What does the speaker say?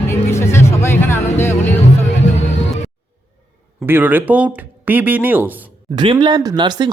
নির্বিশেষে সবাই এখানে আনন্দে হোলির উৎসবে মেতে ওঠে। Bureau report, PB news. Dreamland nursing.